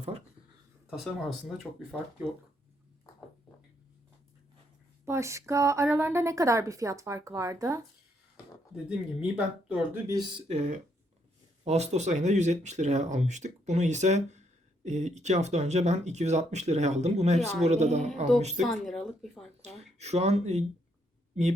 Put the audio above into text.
Fark. Tasarım arasında çok bir fark yok. Başka aralarında ne kadar bir fiyat farkı vardı? Dediğim gibi Mi Band 4'ü biz Ağustos ayında 170 liraya almıştık. Bunu ise 2 hafta önce ben 260 liraya aldım. Bunu hepsi burada da almıştık. 90 liralık bir fark var. Şu an Mi